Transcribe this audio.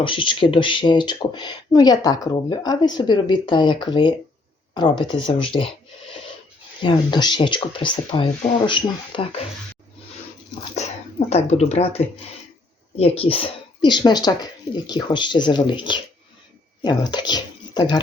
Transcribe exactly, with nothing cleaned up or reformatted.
Трошечки дощечку. Ну, я так роблю, а ви собі робіть так, як ви робите завжди. Я дощечку присипаю борошно, так. От. Отак буду брати якісь, більш-менш так, які хочете завеликі. Я отакі. Так гарно.